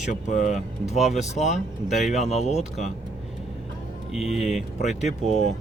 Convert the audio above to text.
Щоб два весла, дерев'яна лодка і пройти по